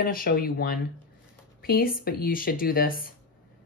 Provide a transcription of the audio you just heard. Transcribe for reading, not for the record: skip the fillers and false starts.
Going to show you one piece, but you should do this.